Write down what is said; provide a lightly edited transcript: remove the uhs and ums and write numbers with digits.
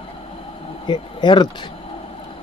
Earth.